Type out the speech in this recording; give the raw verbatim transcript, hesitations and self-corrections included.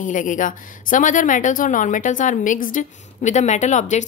लगेगा। Some other metals और non metals are mixed with the metal objects.